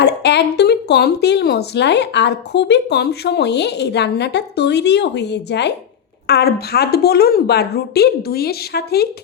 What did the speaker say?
আর একদমই কম তেল মশলায় আর খুবই কম সময়ে এই রান্নাটা তৈরিও হয়ে যায়। আর ভাত বলুন বা রুটি দুইয়ের সাথেই।